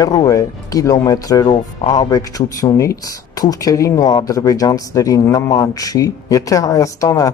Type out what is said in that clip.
Հեռու է կիլոմետրերով ահաբեկչությունից, թուրքերին ու ադրբեջանցիներին նման չի։ Եթե Հայաստանը